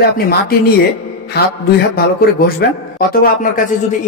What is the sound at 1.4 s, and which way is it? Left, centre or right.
Speech, left.